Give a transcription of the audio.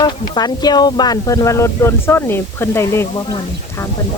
ฝันเกี่ยวบ้านเพิ่นว่ารถโดนส้นนี่เพิ่นได้เลขบ่งวดนี้ถามเพิ่นบ่